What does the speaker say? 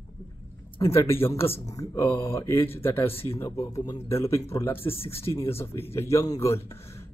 In fact, the youngest age that I've seen a woman developing prolapse is 16 years of age, a young girl.